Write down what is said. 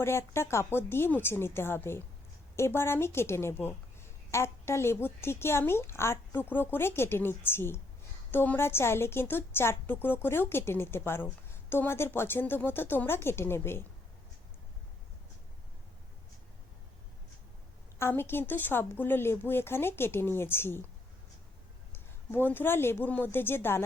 একটা কাপড় দিয়ে মুছে নিতে হবে। এবার আমি কেটে নেব। একটা লেবুর থেকে আমি 8 টুকরো করে কেটে নিচ্ছি। তোমরা চাইলে কিন্তু 4 টুকরো করেও কেটে নিতে পারো, তোমাদের পছন্দ মতো তোমরা কেটে নেবে। আমি কিন্তু সবগুলো লেবু এখানে কেটে নিয়েছি। বন্ধুরা, লেবুর মধ্যে যে দানা